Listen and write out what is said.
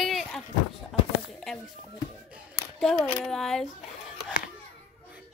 Okay, so I'm going to do every single video. Don't worry, guys.